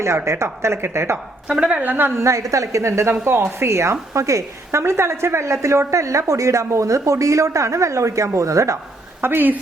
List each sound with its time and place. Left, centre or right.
0.3 s speech: right
1.5 s a woman's voice: centre
1.7 s a woman's voice: right
2.1 s a woman's voice: right
3.1 s speech: right
4.1 s a woman's voice: right
9.2 s speech: right